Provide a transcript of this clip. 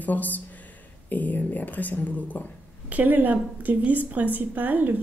Force. Mais après, c'est un boulot, quoi. Quelle est la devise principale de